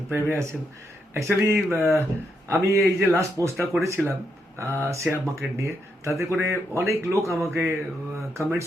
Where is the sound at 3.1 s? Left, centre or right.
Right.